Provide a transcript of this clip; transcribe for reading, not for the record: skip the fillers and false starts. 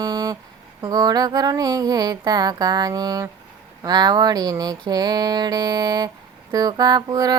गोड करुणी घेता कानी. आवडीने खेळे तुका.